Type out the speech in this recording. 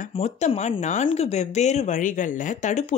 மொத்தமாக 4 வெவ்வேறு வழிகளில் தடுப்பூசி.